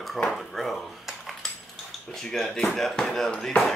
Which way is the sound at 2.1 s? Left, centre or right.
Centre.